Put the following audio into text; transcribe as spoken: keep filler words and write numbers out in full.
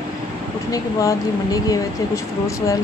उठने के बाद ये मंडी गए हुए थे, कुछ फ्रूट्स वगैरह।